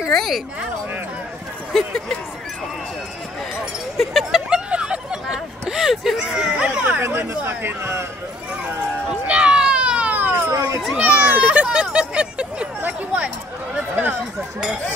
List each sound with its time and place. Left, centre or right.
0.1 s speech: centre
1.7 s speech: centre
3.9 s speech: centre
4.6 s speech: centre
7.0 s speech: right
9.2 s children playing: centre; by 10.5 s right
10.5 s speech: right
11.0 s speech: right